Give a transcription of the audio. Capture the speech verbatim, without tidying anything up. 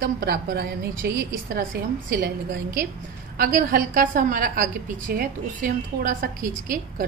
एकदम बराबर आनी चाहिए। इस तरह से हम सिलाई लगाएंगे। अगर हल्का सा हमारा आगे पीछे है तो उससे हम थोड़ा सा खींच के कर।